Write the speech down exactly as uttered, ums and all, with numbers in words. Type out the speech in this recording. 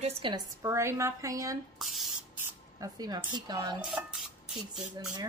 Just gonna spray my pan. I see my pecan pieces in there.